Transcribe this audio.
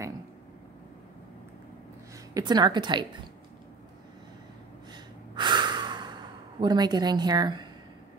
It's an archetype. What am I getting here?